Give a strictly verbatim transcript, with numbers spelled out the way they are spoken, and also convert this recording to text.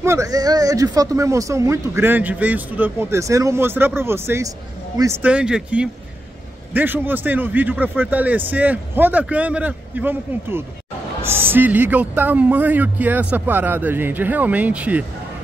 Mano, é, é de fato uma emoção muito grande ver isso tudo acontecendo. Vou mostrar pra vocês o stand aqui. Deixa um gostei no vídeo pra fortalecer, roda a câmera e vamos com tudo. Se liga o tamanho que é essa parada, gente. Realmente.